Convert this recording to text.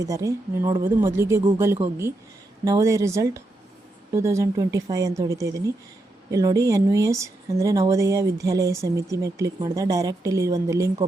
ಇದ್ದಾರೆ. ನೀವು ನೋಡ್ಬೋದು. ಮೊದಲಿಗೆ ಗೂಗಲ್ಗೆ ಹೋಗಿ ನವೋದಯ ರಿಸಲ್ಟ್ 2025 ಅಂತ ಹೊಡಿತಾ ಇದ್ದೀನಿ. ಇಲ್ಲಿ ನೋಡಿ, NVS ಅಂದರೆ ನವೋದಯ ವಿದ್ಯಾಲಯ ಸಮಿತಿ ಮೇಲೆ ಕ್ಲಿಕ್ ಮಾಡಿದೆ. ಡೈರೆಕ್ಟ್ ಇಲ್ಲಿ ಒಂದು ಲಿಂಕ್.